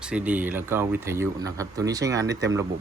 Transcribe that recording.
CD แล้วก็วิทยุนะครับ ตัวนี้ใช้งานได้เต็มระบบ